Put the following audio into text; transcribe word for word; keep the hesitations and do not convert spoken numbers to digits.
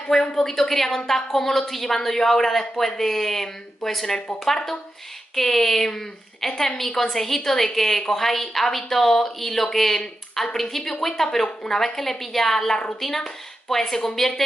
Después un poquito quería contar cómo lo estoy llevando yo ahora después de, pues en el posparto, que este es mi consejito de que cojáis hábitos y lo que al principio cuesta, pero una vez que le pillas la rutina, pues se convierte.